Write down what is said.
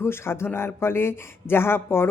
সাধনার ফলে যাহা।